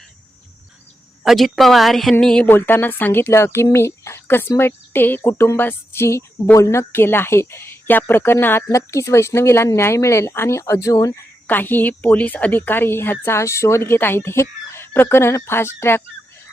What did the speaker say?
अजित पवार यांनी बोलताना सांगितलं की मी कसमाटे कुटुंबाशी बोलणं केलं आहे. या प्रकरणात नक्कीच वैष्णवीला न्याय मिळेल आणि अजून काही पोलीस अधिकारी ह्याचा शोध घेत आहेत. हे प्रकरण फास्ट ट्रॅक.